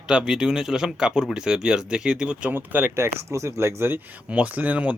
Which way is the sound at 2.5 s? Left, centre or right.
Right.